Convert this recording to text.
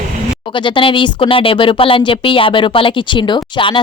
ఒక జతనే తీసుకున్న 70 రూపాయలు అని చెప్పి 50 రూపాయలకి ఇచ్చిండు. చాలా.